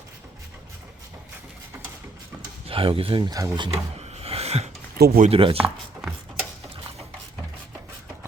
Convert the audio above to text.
자, 여기 선생님이 달고 오신 거예요. 또 보여드려야지.